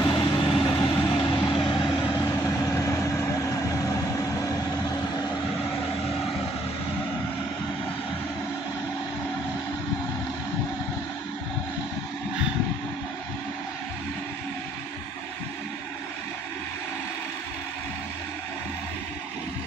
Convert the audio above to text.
(no speech)